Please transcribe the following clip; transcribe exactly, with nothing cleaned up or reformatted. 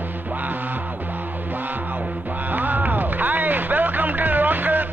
Hi, welcome to local.